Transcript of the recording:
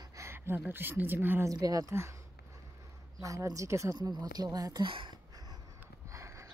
राधा कृष्ण जी महाराज भी आया था। महाराज जी के साथ में बहुत लोग आए थे।